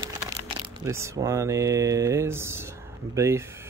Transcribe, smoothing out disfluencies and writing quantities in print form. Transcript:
This one is beef.